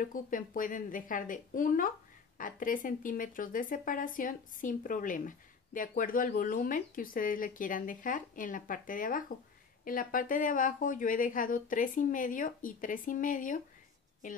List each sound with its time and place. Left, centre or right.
0.0 s speech: left